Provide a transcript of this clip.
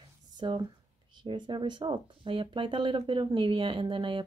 So here's the result. I applied a little bit of Nivea and then I